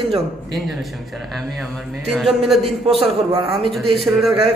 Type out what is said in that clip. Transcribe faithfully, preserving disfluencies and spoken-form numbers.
তিনজন তিনজনের সংসার, আমি, আমার মেয়ে, তিনজন মিলে দিন প্রচার করবো। আর আমি যদি এই ছেলেটার গায়ে